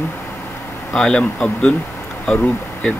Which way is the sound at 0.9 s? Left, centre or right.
Centre.